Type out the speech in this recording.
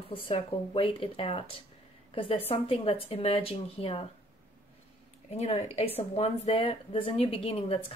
Full circle, wait it out, because there's something that's emerging here. And you know, Ace of Wands there, there's a new beginning that's